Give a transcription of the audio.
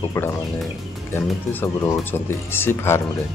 କୁକୁଡ଼ାମାନେ କେମିତି ସବୁ ରହୁଛନ୍ତି ଇସି ଫାର୍ମରେ।